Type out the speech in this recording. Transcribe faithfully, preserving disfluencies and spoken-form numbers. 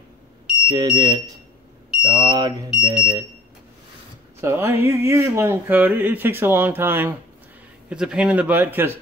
Did it. Dog did it. So I you, you learn code. It, it takes a long time. It's a pain in the butt because